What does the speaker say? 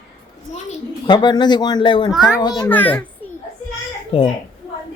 ખબર નથી કોણ લાવ્યું અને ખાવા હોત ને મળે તો.